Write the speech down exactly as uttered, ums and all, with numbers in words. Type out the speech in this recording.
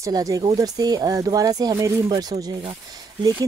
चला जाएगा, उधर से दोबारा से हमें रीइम्बर्स हो जाएगा। लेकिन।